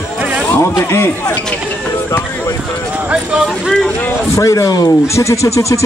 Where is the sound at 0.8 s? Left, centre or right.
Left.